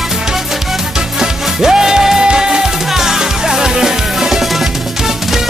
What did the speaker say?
Eita, Fernandinho!